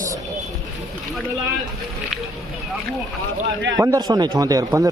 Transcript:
1576, 15.